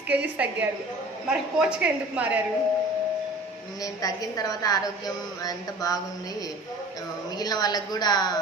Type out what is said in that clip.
Kgs తగ్గారు. మరి కోచ్గా ఎందుకు మారారు? నేను తగ్గిన తర్వాత ఆరోగ్యం అంత బాగుంది. మిగిలిన వాళ్ళకు కూడా.